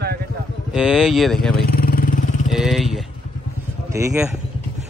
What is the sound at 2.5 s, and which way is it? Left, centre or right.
Speech, centre.